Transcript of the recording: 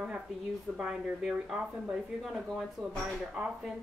Don't have to use the binder very often, but if you're going to go into a binder often,